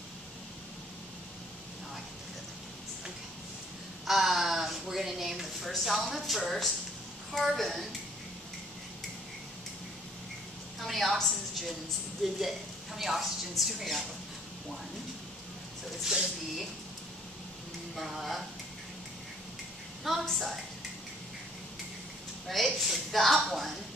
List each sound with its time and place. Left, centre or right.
4.0 s a sound: centre
5.7 s a woman's voice: centre
10.8 s a woman's voice: centre
16.0 s speech: centre
17.9 s a woman's voice: centre
20.3 s a woman's voice: centre
22.5 s a woman's voice: centre